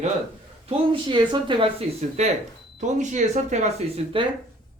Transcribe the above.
동시에 선택할 수 있을 때, 동시에 선택할 수 있을 때.